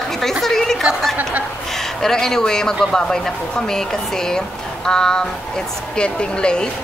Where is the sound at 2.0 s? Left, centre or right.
Centre.